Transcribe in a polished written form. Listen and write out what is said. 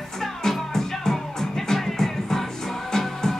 Star of our show. His name is.